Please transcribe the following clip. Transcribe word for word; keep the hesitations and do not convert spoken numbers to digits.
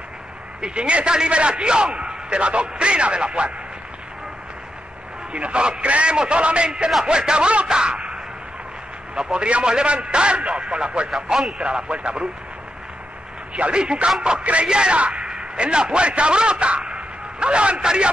Y sin esa liberación de la doctrina de la fuerza. Si nosotros creemos solamente en la fuerza bruta, no podríamos levantarnos con la fuerza contra la fuerza bruta. Si Albizu Campos creyera en la fuerza bruta, no levantaría.